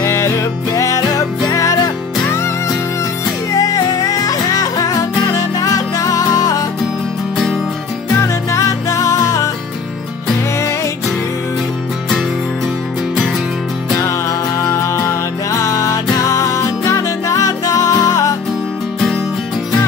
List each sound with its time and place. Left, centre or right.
0.0 s music: left
2.2 s music: left
3.5 s music: left
8.2 s music: left
15.0 s music: left